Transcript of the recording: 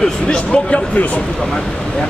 Hiç bok yapmıyorsun.